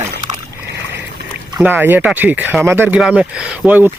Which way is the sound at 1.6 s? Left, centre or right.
Right.